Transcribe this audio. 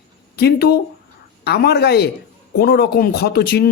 কিন্তু আমার গায়ে কোনো রকম ক্ষতচিহ্ন।